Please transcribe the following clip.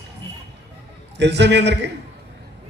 తెలుసా మీ అందరికీ?